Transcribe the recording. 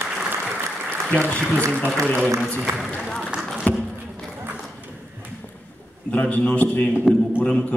Chiar și prezentatorii au emoții. Dragii noștri, ne bucurăm că